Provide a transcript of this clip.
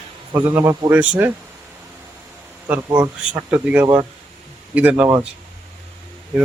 ফজর নামাজ পড়ে এসে তারপর 7টার দিকে আবার ঈদের নামাজ।